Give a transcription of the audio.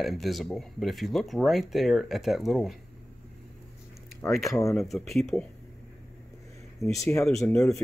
Invisible. But if you look right there at that little icon of the people, and you see how there's a notification.